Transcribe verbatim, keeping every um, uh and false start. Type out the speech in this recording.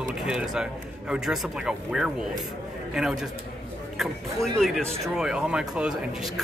Little kid is I, I would dress up like a werewolf, and I would just completely destroy all my clothes and just